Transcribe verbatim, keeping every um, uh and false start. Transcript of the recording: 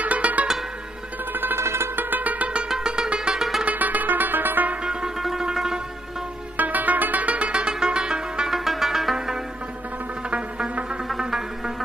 (no speech)